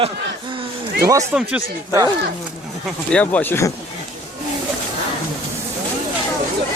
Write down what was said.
І вас в тому числі. Так? Я бачу.